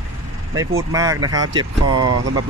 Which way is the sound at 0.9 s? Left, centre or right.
Centre.